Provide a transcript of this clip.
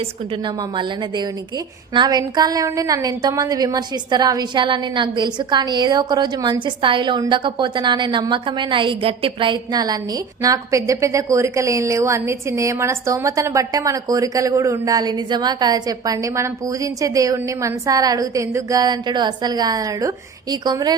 చేసుకుంటున్నా మా మల్లన్న దేవునికి. నా వెనకాలనే ఉండి నన్ను ఎంతో మంది విమర్శిస్తారు, ఆ విషయాలన్నీ నాకు తెలుసు. కానీ ఏదో ఒక రోజు మంచి స్థాయిలో ఉండకపోతున్నా అనే నమ్మకమే నా ఈ గట్టి ప్రయత్నాలన్నీ. నాకు పెద్ద పెద్ద కోరికలు ఏం లేవు, అన్ని చిన్నవి. మన స్తోమతను బట్టే మన కోరికలు కూడా ఉండాలి, నిజమా కదా చెప్పండి. మనం పూజించే దేవుణ్ణి మనసారా అడిగితే ఎందుకు కాదంటాడు, అస్సలు కాదన్నాడు. ఈ కొమరవెల్లి.